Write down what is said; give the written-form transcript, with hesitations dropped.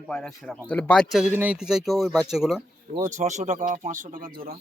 পায়রা সেরকম। তাহলে বাচ্চা যদি নিতে চাই কেউ, ওই বাচ্চাগুলো? ও 600 টাকা, 500 টাকা জোড়া।